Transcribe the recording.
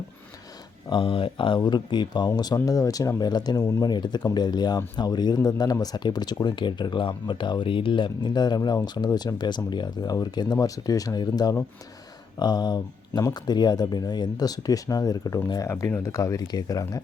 அவருக்கு இப்போ அவங்க சொன்னதை வச்சு நம்ம எல்லாத்தையும் உண்மைன்னு எடுத்துக்க முடியாது இல்லையா? அவர் இருந்திருந்தால் நம்ம சட்டையை பிடிச்சி கூட கேட்டிருக்கலாம். பட் அவர் இல்லை. இல்லாத டைமில் அவங்க சொன்னதை வச்சு நம்ம பேச முடியாது. அவருக்கு எந்த மாதிரி சுச்சுவேஷனில் இருந்தாலும் நமக்கு தெரியாது அப்படின்னு, எந்த சுச்சுவேஷனாக இருக்கட்டுங்க அப்படின்னு வந்து காவேரி கேட்குறாங்க.